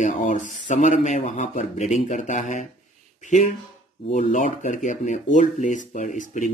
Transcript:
और समर में वहां पर ब्रीडिंग करता है, फिर वो लौट करके अपने ओल्ड प्लेस पर स्प्रिंग।